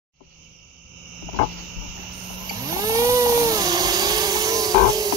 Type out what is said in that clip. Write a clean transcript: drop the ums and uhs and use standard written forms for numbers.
(no speech)